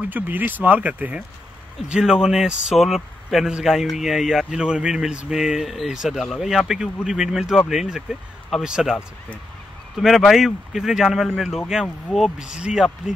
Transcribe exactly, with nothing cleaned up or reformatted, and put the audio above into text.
जो बिजली इस्तेमाल करते हैं, जिन लोगों ने सोलर पैनल लगाई हुई हैं या जिन लोगों ने विंड मिल्स में हिस्सा डाला हुआ है, यहाँ पे क्यों पूरी विंड मिल तो आप ले नहीं सकते, आप हिस्सा डाल सकते हैं। तो मेरे भाई कितने जानने वाले मेरे लोग हैं, वो बिजली अपनी।